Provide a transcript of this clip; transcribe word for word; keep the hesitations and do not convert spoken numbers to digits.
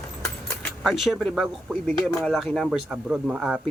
At syempre, bago ko po ibigay ang mga lucky numbers abroad, mga uh,